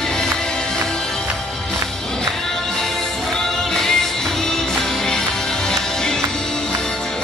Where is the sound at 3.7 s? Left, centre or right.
Centre.